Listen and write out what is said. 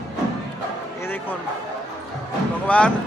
এই দেখুন ভগবান।